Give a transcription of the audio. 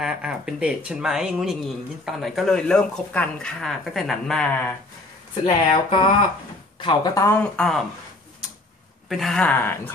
เป็นเดทฉันไหมอย่างงู้นอย่างงี้ตอนนั้นก็เลยเริ่มคบกันค่ะตั้งแต่นั้นมา เสร็จแล้วก็เขาก็ต้อง เป็นทหาร